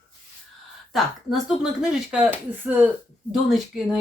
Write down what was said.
Так, наступна книжечка з донечкиної.